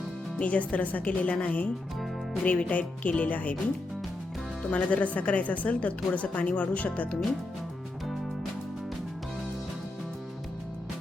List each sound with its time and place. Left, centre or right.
0.3 s a woman's voice: left
4.7 s a woman's voice: left